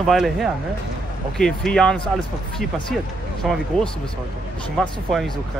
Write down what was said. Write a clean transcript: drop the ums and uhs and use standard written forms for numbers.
Weile her, ne? Okay, in 4 Jahren ist alles viel passiert. Schau mal, wie groß du bist heute. Schon warst du vorher nicht so klein.